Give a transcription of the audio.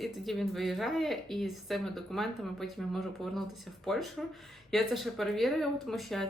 І тоді він виїжджає, і з цими документами потім я можу повернутися в Польщу. Я це ще перевірю, тому що я